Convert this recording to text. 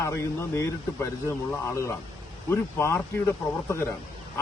അറിയുന്ന, നേരിട്ട് പരിചയമുള്ള ആളുകളാണ്, ഒരു പാർട്ടിയുടെ പ്രവർത്തകരാണ്.